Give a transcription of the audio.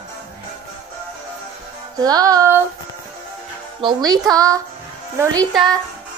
Hello? Lolita? Lolita?